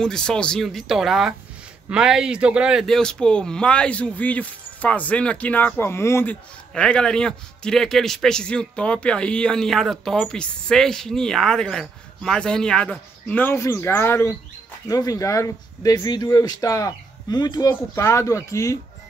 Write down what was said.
De solzinho de torar. Mas dou glória a Deus por mais um vídeo fazendo aqui na Aquamundi. É, galerinha, tirei aqueles peixezinhos top aí, a ninhada top, 6 ninhadas, galera. Mas as ninhadas não vingaram, não vingaram, devido eu estar muito ocupado aqui.